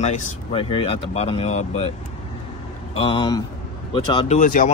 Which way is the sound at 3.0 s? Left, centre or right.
Centre.